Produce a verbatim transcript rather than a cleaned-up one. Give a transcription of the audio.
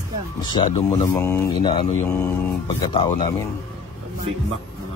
Masyado mo namang inaano yung pagkatao namin. Big Mac. Mga.